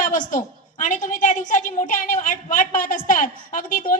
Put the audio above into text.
असतो आणि तुम्ही त्या दिवसाची मोठ्याने वाट पाहत असतात. अगदी 2.